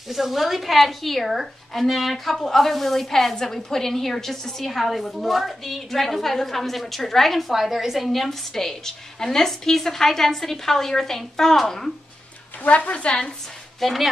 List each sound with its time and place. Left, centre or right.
0.1 s a woman's voice: centre
12.6 s speech: left
13.7 s speech: centre